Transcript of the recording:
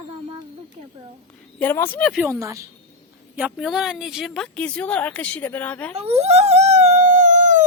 Yaramazlık yapıyor. Yaramaz mı yapıyor onlar? Yapmıyorlar anneciğim. Bak geziyorlar arkadaşıyla beraber.